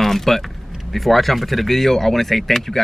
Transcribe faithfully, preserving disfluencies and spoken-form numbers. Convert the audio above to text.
Um, but before I jump into the video, I wanna say thank you guys.